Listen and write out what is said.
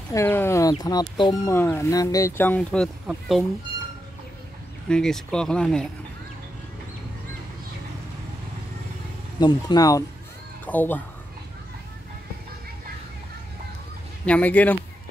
អឺថ្នោតទុំណាគេចង់ធ្វើថ្នោតទុំនេះគេស្គាល់ខ្លះនេះនំត្នោតក្អូបញ៉ាំអីគេនោះ?